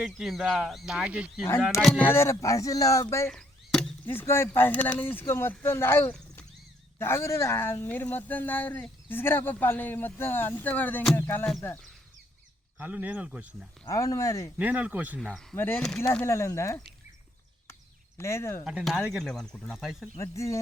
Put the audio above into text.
ఎక్కిందా? నాకెక్కిందా? అంటే నా దగ్గర పైసలు లేవు అబ్బాయి, తీసుకో ఈ పైసలు అన్నీ తీసుకో, మొత్తం తాగు తాగురు మీరు మొత్తం తాగురు. తీసుకురా పళ్ళు మొత్తం అంతా పడదు ఇంకా కళ్ళంతా. కళ్ళు నేను వచ్చిందా? అవును మరి. నేను వచ్చిందా? మరి ఏది గిలాసులలో ఉందా? లేదు. అంటే నా దగ్గర లేవనుకుంటున్నా పైసలు. మరి.